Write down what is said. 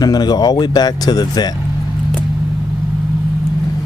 I'm going to go all the way back to the vent.